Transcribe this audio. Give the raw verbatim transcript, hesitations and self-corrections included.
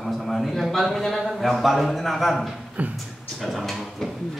Sama-sama ini. Yang paling menyenangkan, Mas. Yang paling menyenangkan. Dekat sama mertua.